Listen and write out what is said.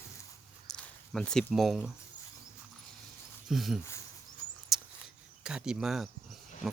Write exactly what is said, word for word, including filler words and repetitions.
มันสิบโมง อากาศดีมาก